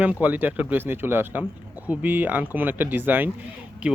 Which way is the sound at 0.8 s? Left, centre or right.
Right.